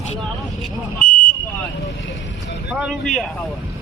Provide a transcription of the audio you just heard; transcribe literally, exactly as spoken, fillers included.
સો રૂપિયા.